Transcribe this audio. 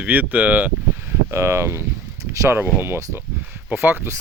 Від шарового мосту. По факту.